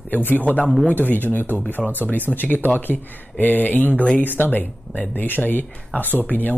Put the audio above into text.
Eu vi rodar muito vídeo no YouTube falando sobre isso, no TikTok, em inglês também, né? Deixa aí a sua opinião.